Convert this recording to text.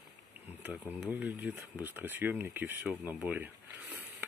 Вот так он выглядит. Быстросъемники, все в наборе.